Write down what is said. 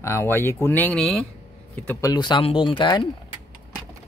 Wire kuning ni kita perlu sambungkan.